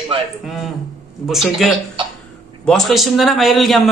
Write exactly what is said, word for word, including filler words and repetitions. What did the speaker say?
Hmm. Bu shunga boshqa ishimdan ham ayrilganman.